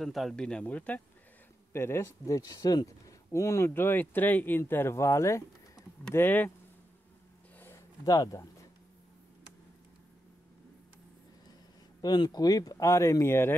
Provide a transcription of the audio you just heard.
Sunt albine multe pe rest, deci sunt 1, 2, 3 intervale de dadant. În cuib are miere.